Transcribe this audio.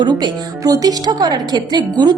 রূপে প্রতিষ্ঠা করার ক্ষেত্রে গুরুত্ব।